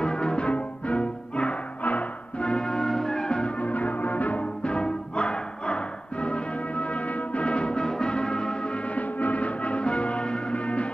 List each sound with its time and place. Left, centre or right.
0.0 s music: left
1.8 s music: left
2.4 s change ringing: left
3.6 s music: left
4.6 s music: left
8.9 s music: left